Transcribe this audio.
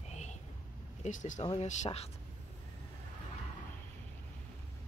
Hey, earst is it allegear sacht.